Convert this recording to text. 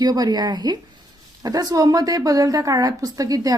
पर्याय आहे. आता स्वमत हे बदलत्या काळात पुस्तकी ज्ञान.